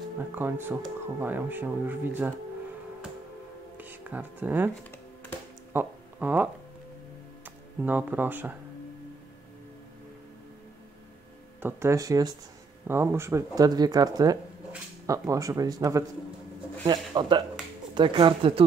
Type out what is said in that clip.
Na końcu chowają się, już widzę, jakieś karty. O, o. No proszę. To też jest, no muszę powiedzieć, te dwie karty. O, muszę powiedzieć nawet, nie, o te karty.